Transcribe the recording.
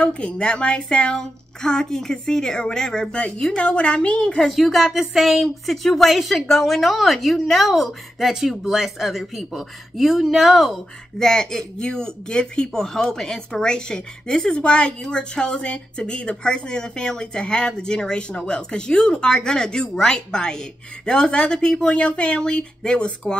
Joking. That might sound cocky and conceited or whatever, but you know what I mean, because you got the same situation going on. You know that you bless other people. You know that you give people hope and inspiration. This is why you were chosen to be the person in the family to have the generational wealth, because you are going to do right by it. Those other people in your family, they will squander.